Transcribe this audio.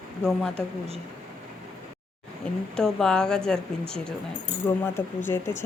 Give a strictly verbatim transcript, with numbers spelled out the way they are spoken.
గోమాత పూజ. ఎంతో బాగా జరిపించారు గోమాత పూజ అయితే.